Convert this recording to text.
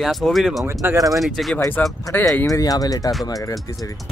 यहाँ सो भी नहीं पाऊंगा, इतना गर्म है नीचे की भाई साहब, फटे जाएगी मेरी यहाँ पे लेटा तो मैं अगर गलती से भी।